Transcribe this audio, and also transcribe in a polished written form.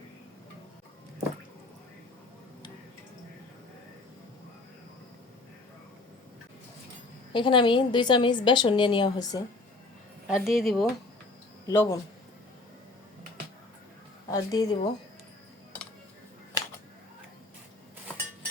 এখানে আমি 2 চামচ বেসন নিয়ে নেওয়া হয়েছে, আর দিয়ে দিব লবণ, আর দিয়ে দিব।